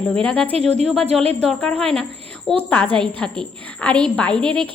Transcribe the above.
Aloe vera গাছে যদিও বা জলের দরকার হয় না, ও তাজাই থাকে। আর এই বাইরে রেখে।